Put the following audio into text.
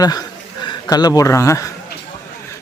கல்லை போடுறாங்க.